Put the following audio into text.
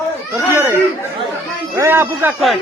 তোর কি রে? এই আবু কাক কয়।